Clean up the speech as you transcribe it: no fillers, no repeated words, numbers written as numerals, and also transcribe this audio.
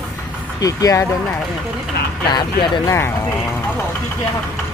กี่เกียร์เดินหน้าครับเนี่ย สามเกียร์เดินหน้าอ๋อ ครับผมพี่เกียร์ครับ